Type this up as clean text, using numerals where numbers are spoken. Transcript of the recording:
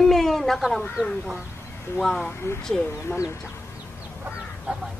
Mimi nakala mukunga wa mucheo, manager.